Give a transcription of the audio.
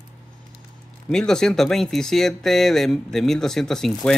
1227 de 1250.